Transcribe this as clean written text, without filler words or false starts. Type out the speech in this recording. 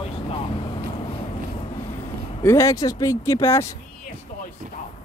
Yhdeksäs pinkki pääs. 15.